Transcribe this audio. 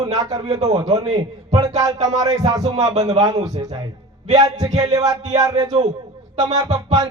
ના કરવી હોય તો વાંધો નહીં, પણ કાલ તમારે સાસુમાં બનવાનું છે સાહેબ. વ્યાજ જખે લેવા તૈયાર રહેજો. તમારા પપ્પા.